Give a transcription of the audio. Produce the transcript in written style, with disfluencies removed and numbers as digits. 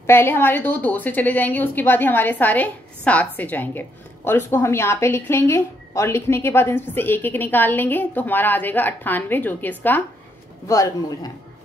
पहले हमारे 2 2 से चले जाएंगे, उसके बाद ही हमारे सारे 7 से जाएंगे और उसको हम यहाँ पे लिख लेंगे और लिखने के बाद इसमें से एक एक निकाल लेंगे तो हमारा आ जाएगा 98, जो कि इसका वर्गमूल है।